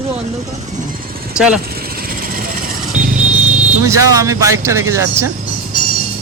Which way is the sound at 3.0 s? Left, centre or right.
Right.